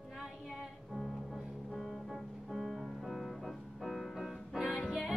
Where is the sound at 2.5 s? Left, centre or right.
Centre.